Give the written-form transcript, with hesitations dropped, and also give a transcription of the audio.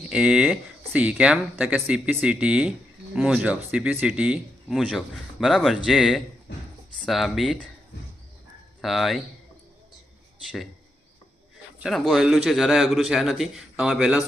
A C. કેમ? તો કે સીપીસીટી મુજબ, સીપીસીટી મુજબ, બરાબર? જે સાબિત થાય છે. છે ને? બહુ સહેલું છે, જરાય અઘરું છે આ નથી. તમે પહેલાં.